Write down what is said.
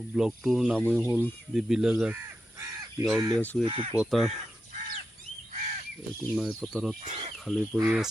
ব্লগটোৰ নামেই হ'ল দি ভিলেজাৰ, গাঁৱলীয়া। আছোঁ। এইটো পথাৰ, একো নাই, পথাৰত খালী পৰি আছে।